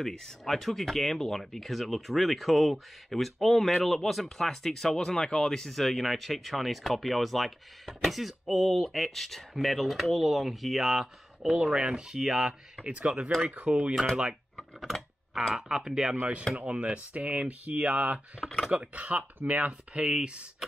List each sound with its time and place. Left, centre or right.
0.0 s speech: centre
11.5 s speech: centre
12.8 s speech: right
14.8 s a sound: centre
15.5 s speech: centre
16.5 s speech: right